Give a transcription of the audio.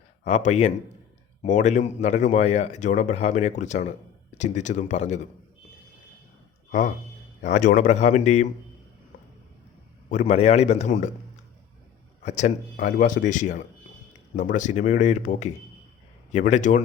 ആ പയ്യൻ മോഡലും നടനുമായ ജോൺ അബ്രഹാമിനെക്കുറിച്ചാണ് ചിന്തിച്ചതും പറഞ്ഞതും. ആ ജോൺ അബ്രഹാമിന്റെയും ഒരു മലയാളി ബന്ധമുണ്ട്. അച്ഛൻ ആലുവ സ്വദേശിയാണ്. നമ്മുടെ സിനിമയുടെ ഒരു പോക്കേ. എവിടെ ജോൺ?